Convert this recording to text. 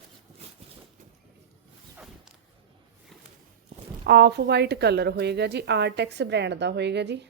Of white colour ہوئے گا جی، آرٹیکس برانڈ دا ہوئے گا جی۔